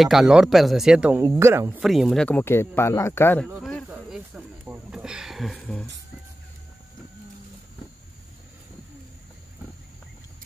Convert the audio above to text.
Hay calor, pero se siente un gran frío, mira, como que para la cara.